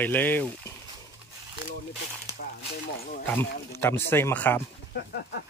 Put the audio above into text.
ไปแล้ว ตำใส่มะขาม